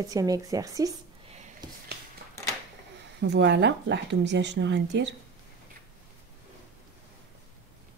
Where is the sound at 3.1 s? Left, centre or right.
Right.